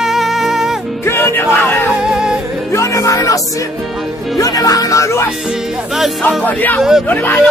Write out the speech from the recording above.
Que yo démarré dans le sud, yo démarré dans l'ouest, yo démarré.